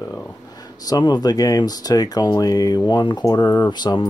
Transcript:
So some of the games take only one quarter, some